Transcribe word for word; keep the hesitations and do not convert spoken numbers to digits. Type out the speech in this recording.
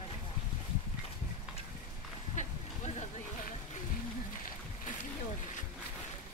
わざわざ言わなくていい。意思表示。